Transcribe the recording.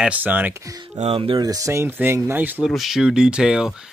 Sonic. They're the same thing. Nice little shoe detail.